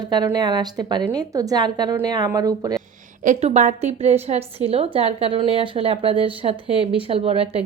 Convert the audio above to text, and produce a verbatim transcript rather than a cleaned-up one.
কারণে আর আসতে পারেনি। তো যার কারণে আমার উপরে একটু বাড়তি প্রেশার ছিল, যার কারণে আসলে আপনাদের সাথে বিশাল বড় একটা।